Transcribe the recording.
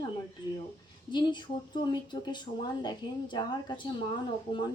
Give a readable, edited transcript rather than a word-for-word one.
আমার প্রিয়। যিনি শত্রু ও মিত্রকে সমান দেখেন, যাহার কাছে মান অপমান।